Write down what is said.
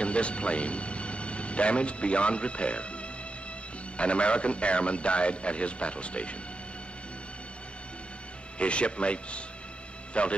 In this plane, damaged beyond repair, an American airman died at his battle station. His shipmates felt it.